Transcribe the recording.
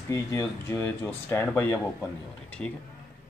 की जो stand by है वो ओपन नहीं हो रही, ठीक है।